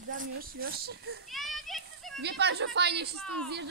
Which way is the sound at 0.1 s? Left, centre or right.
Right.